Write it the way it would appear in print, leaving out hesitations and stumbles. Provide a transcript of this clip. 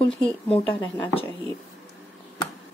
ही मोटा रहना चाहिए।